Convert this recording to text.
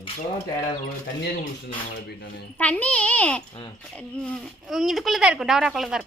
இப்போதான் டயர்டாக தண்ணியே குடிச்சிட்டு இருந்தேன் போயிட்டு நான். தண்ணி இதுக்குள்ளே தான் இருக்கும், டவராக்குள்ளே தான் இருக்கும்.